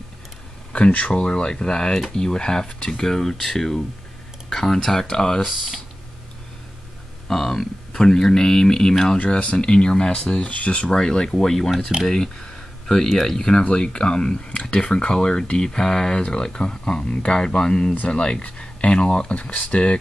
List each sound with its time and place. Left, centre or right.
0.7 s speech: left
3.0 s speech: centre
5.4 s speech: centre
7.2 s speech: centre
9.2 s speech: left; by 13.4 s centre
13.4 s speech: left